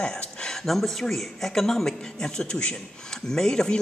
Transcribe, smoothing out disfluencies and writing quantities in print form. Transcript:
Number three, economic institution made of